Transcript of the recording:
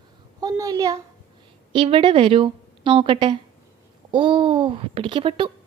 ഒന്നുമില്ല. ഇവിടെ വരൂ, നോക്കട്ടെ. ഓ, പിടിക്കപ്പെട്ടു.